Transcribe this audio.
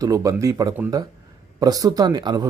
బందీ పడకుండా ప్రస్తుతాన్ని అనుభవించ.